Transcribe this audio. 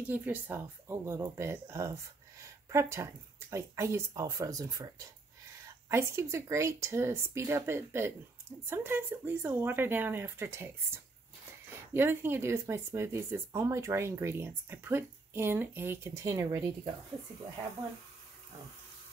Give yourself a little bit of prep time. Like, I use all frozen fruit. Ice cubes are great to speed up it, but sometimes it leaves a watered down aftertaste. The other thing I do with my smoothies is all my dry ingredients I put in a container ready to go. Let's see, do I have one? Oh.